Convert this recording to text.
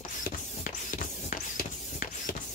(no speech)